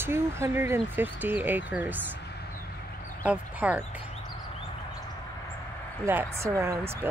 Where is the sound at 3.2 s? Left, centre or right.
Centre.